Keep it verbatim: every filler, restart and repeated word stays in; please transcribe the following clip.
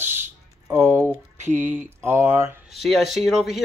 S O P R. See, I see it over here.